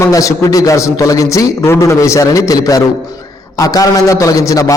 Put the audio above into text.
Security guards తొలగించి రోడ్డును వేశారని తెలిపారు. అకారణంగా తొలగించిన.